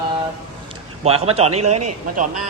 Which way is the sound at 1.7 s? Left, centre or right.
Right.